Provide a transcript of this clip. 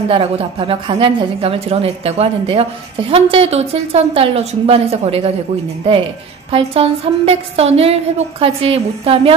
한다라고 답하며 강한 자신감을 드러냈다고 하는데요. 자, 현재도 7,000달러 중반에서 거래가 되고 있는데 8,300선을 회복하지 못하면